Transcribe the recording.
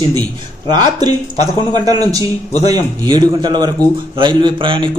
రాత్రి 11 గంటల నుంచి ఉదయం 7 గంటల వరకు రైల్వే ప్రయాణికులు.